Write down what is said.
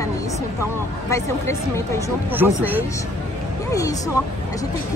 Nisso, então vai ser um crescimento aí junto com vocês. E é isso, a gente tem que